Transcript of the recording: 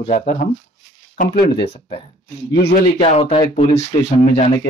जाकर हम कंप्लेंट दे सकते हैं। यूजुअली क्या होता है, पुलिस स्टेशन में जाने के।